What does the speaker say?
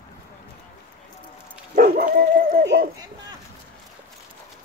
Emma!